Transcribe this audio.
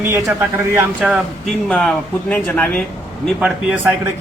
मी याच्या तक्रारी आमच्या तीन पुतण्यांच्या नावे निफाड PSIकडे.